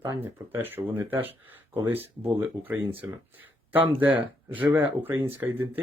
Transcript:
Питання про те, що вони теж колись були українцями. Там, де живе українська ідентичність,